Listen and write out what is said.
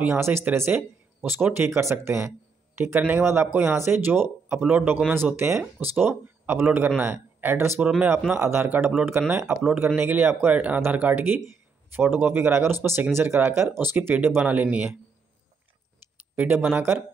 यहाँ से इस तरह से उसको ठीक कर सकते हैं। ठीक करने के बाद आपको यहाँ से जो अपलोड डॉक्यूमेंट्स होते हैं उसको अपलोड करना है। एड्रेस प्रूफ में अपना आधार कार्ड अपलोड करना है। अपलोड करने के लिए आपको आधार कार्ड की फ़ोटोकॉपी कराकर उस पर सिग्नेचर कराकर उसकी PDF बना लेनी है। PDF बनाकर।